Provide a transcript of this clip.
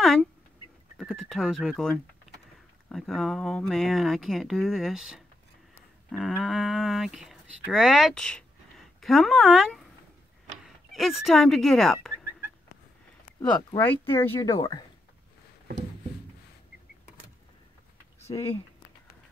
On. Look at the toes wiggling. Like, oh man, I can't do this. Stretch. Come on. It's time to get up. Look, right there's your door. See?